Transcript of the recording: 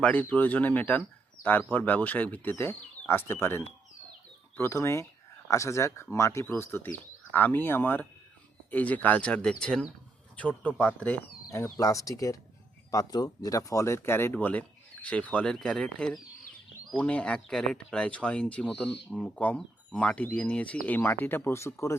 বাড়ির প্রয়োজনে মেটান, তারপর ব্যবসায়িক ভিত্তিতে আসতে পারেন। প্রথমে আসা যাক মাটি প্রস্তুতি। আমি আমার এই যে কালচার দেখছেন, ছোট্ট পাত্রে, প্লাস্টিকের পাত্র, যেটা ফলের ক্যারেট বলে, সেই ফলের ক্যারেটের 0.75 ক্যারেট প্রায় 6 ইঞ্চি মতন কম মাটি দিয়ে নিয়েছি। এই মাটিটা প্রস্তুত করে।